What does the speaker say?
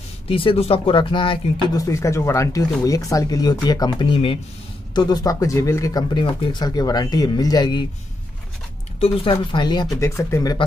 तो इसे दोस्तों आपको रखना है, क्योंकि दोस्तों इसका जो वारंटी होती है वो 1 साल के लिए होती है कंपनी में। तो दोस्तों आपको JBL के कंपनी में आपको 1 साल की वारंटी मिल जाएगी। तो दोस्तों यहाँ पे फाइनली यहाँ पे देख सकते हैं मेरे पास।